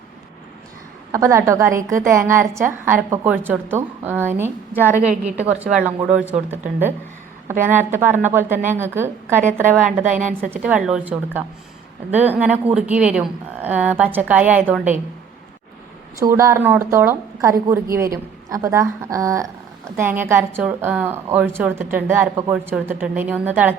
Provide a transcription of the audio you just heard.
അപ്പോൾ ഇതാട്ടോ കറിക്ക് തേങ്ങ അരച്ച അരപ്പൊക്കെ ഒഴിച്ചു കൊടുത്തു. ഇനി ജാറ് കഴുകിയിട്ട് കുറച്ച് വെള്ളം കൂടെ ഒഴിച്ചു കൊടുത്തിട്ടുണ്ട്. അപ്പോൾ ഞാൻ നേരത്തെ പറഞ്ഞ പോലെ തന്നെ നിങ്ങൾക്ക് കറി എത്ര വേണ്ടത് അതിനനുസരിച്ചിട്ട് വെള്ളം ഒഴിച്ചു കൊടുക്കാം. ഇത് ഇങ്ങനെ കുറുകി വരും, പച്ചക്കായ ആയതുകൊണ്ടേ ചൂടാറിനോടത്തോളം കറി കുറുകി വരും. അപ്പോൾ ഇതാ തേങ്ങയൊക്കെ അരച്ച് ഒഴിച്ചു കൊടുത്തിട്ടുണ്ട്, അരപ്പൊക്കെ ഒഴിച്ചു കൊടുത്തിട്ടുണ്ട്. ഇനി ഒന്ന് തിളച്ച്.